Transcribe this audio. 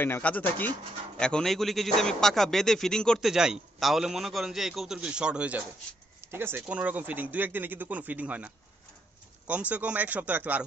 না, কাজে থাকি। এখন এইগুলিকে যদি আমি পাখা বেঁধে ফিডিং করতে যাই তাহলে মনে করেন যে এই কবুতরগুলি শর্ট হয়ে যাবে, ঠিক আছে? কোনো রকম ফিডিং দুই একদিনে কিন্তু কোনো ফিডিং হয় না, কমসে কম এক সপ্তাহ রাখতে হবে। আর।